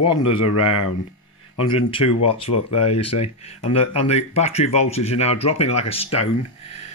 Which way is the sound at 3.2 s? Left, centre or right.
Centre.